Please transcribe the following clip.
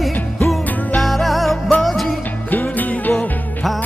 훌랄아버지 그리고.